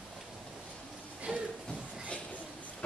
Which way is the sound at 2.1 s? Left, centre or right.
Left.